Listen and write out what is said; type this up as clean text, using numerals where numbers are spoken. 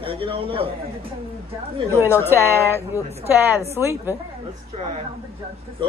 Get on up. You ain't no tired. You tired of sleeping. Let's try. Go.